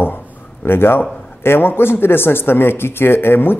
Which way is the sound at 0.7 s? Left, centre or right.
Left.